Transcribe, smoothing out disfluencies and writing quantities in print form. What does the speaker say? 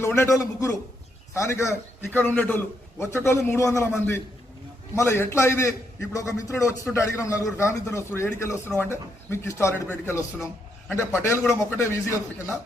ఉండేటోళ్ళు ముగ్గురు, స్థానిక ఇక్కడ ఉండేటోళ్ళు, వచ్చేటోళ్ళు 300 మంది. మళ్ళీ ఎట్లా ఇది? ఇప్పుడు ఒక మిత్రుడు వస్తుంటే అడిగినాం, నలుగురు ఫ్యామిలీతో వస్తున్నారు, ఏడికెళ్ళి వస్తున్నాం అంటే మీకు కిష్టారెడ్డిపేటకెళ్ళి వస్తున్నాం అంటే పటేల్ కూడా ఒక్కటే ఈజీగా దొరికిందా?